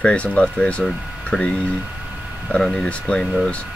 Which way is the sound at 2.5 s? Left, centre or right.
Centre.